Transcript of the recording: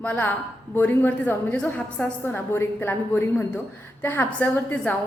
मला बोरिंगवरती जाऊन, म्हणजे जो हापसा असतो ना बोरिंग, त्याला आम्ही बोरिंग म्हणतो, त्या हापसावरती जाऊन.